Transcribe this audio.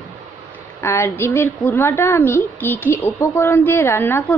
আর ডিমের কুরমাটা আমি কি কি উপকরণ দিয়ে রান্না করব।